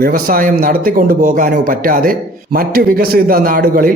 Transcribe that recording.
വ്യവസായം നടത്തിക്കൊണ്ടുപോകാനോ പറ്റാതെ മറ്റു വികസിത നാടുകളിൽ.